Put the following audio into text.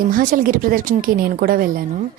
సింహాచల గిరి ప్రదక్షిణకి నేను కూడా వెళ్ళాను.